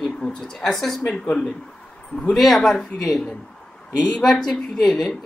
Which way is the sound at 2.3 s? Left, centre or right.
Centre.